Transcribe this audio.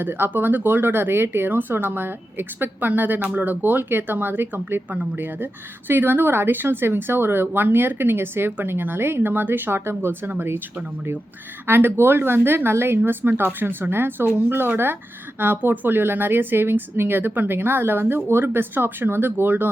அப்போ வந்து கோல்டோட ரேட் ஏறும். ஸோ நம்ம எக்ஸ்பெக்ட் பண்ணது நம்மளோட கோல்க்கு ஏற்ற மாதிரி கம்ப்ளீட் பண்ண முடியாது. ஸோ இது வந்து ஒரு அடிஷ்னல் சேவிங்ஸாக ஒரு 1 இயர்க்கு நீங்கள் சேவ் பண்ணிங்கனாலே இந்த மாதிரி ஷார்ட் டேர்ம் கோல்ஸை நம்ம ரீச் பண்ண முடியும். அண்ட் கோல்டு வந்து நல்ல இன்வெஸ்ட்மெண்ட் ஆப்ஷன் சொன்னேன். ஸோ உங்களோட போர்ட்ஃபோலியோவில் நிறைய சேவிங்ஸ் நீங்கள் இது பண்ணுறீங்கன்னா அதில் வந்து ஒரு பெஸ்ட் ஆப்ஷன் வந்து கோல்டும்.